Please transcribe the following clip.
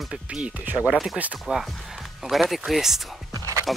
Pepite, cioè guardate questo qua, ma guardate questo, ma